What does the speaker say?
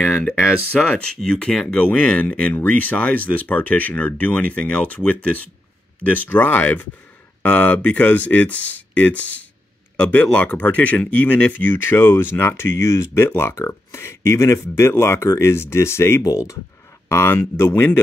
And as such, you can't go in and resize this partition or do anything else with this drive because it's a BitLocker partition, even if you chose not to use BitLocker. Even if BitLocker is disabled on the Windows.